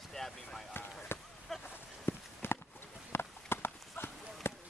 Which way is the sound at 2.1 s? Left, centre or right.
Left.